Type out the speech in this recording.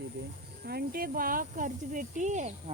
ఇది అంటే బాగా ఖర్చు పెట్టి.